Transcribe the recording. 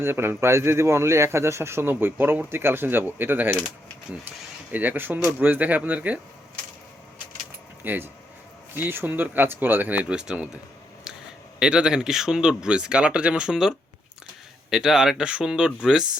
Panel. Price দিয়ে দিব only 1790। পরবর্তী কালেকশন যাবো, এটা দেখা যাবে। এই যে একটা সুন্দর ড্রেস দেখায় আপনাদেরকে। এই যে কি সুন্দর কাজ করা দেখেন এই ড্রেসটার মধ্যে। এটা দেখেন কি সুন্দর ড্রেস, কালারটা যেমন সুন্দর। এটা আরেকটা সুন্দর ড্রেস।